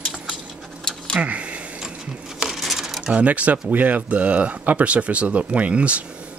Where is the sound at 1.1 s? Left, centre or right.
Right.